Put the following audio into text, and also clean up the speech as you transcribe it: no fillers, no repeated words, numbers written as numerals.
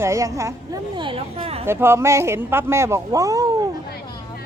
นื่อยยังคะ เริ่มเหนื่อยแล้วค่ะ แต่พอแม่เห็นปั๊บแม่บอกว้าว